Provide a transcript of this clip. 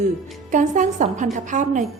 การสร้างสัมพันธภาพใน